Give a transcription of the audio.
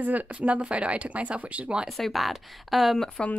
This is another photo I took myself, which is why it's so bad, from